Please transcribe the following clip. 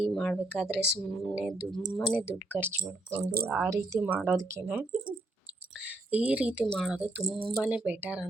ಮಾಡಬೇಕಾದ್ರೆ ಸುಮ್ಮನೆ ತುಂಬಾ ದುಡ್ಡು ಖರ್ಚು ಮಾಡಿಕೊಂಡು ಆ ರೀತಿ ಮಾಡೋದಕ್ಕಿಂತ ಈ ರೀತಿ ಮಾಡೋದು ತುಂಬಾ ಬೆಟರ್.